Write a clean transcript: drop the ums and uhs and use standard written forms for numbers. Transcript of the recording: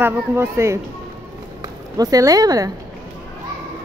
Tava com você. Você lembra?